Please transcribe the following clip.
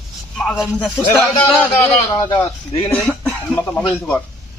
মাথা। দাঁড়া, দাঁড়া, দাঁড়া, দাঁড়া, দাঁড়া, দেখে নে, মাথা মাথা নিচু কর।